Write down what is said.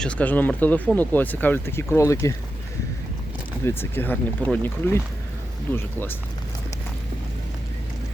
Ще скажу номер телефону, кого цікавлять такі кролики. Дивіться, які гарні породні кролі. Дуже класні.